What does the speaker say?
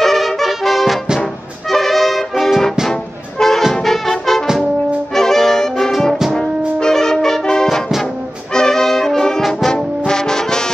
(no speech)